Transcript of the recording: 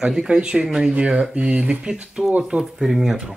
Adică aici e lipit tot perimetrul.